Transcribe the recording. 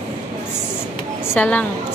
Isa lang.